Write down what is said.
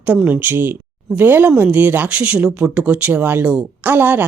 నుంచి వేల మంది రాక్షసులు పుట్టుకొచ్చేవాళ్ళు. అలా.